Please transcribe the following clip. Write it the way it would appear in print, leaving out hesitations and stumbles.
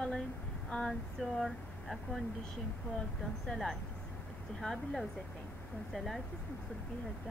And sore, a condition called tonsillitis. التهاب اللوزتين، tonsillitis مقصود بها.